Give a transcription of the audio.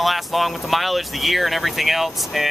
Last long with the mileage, the year, and everything else.